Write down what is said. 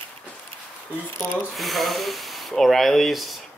Who's closed? Who has it? O'Reilly's.